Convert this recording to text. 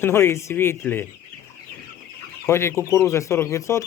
І світлі. Хоч і кукуруза 40%.